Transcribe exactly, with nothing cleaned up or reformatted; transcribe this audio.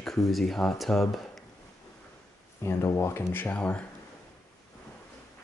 Jacuzzi hot tub and a walk-in shower.